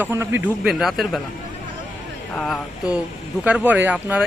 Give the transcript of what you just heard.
যখন আপনি ঢুকবেন রাতের বেলা, তো ঢোকার পরে আপনার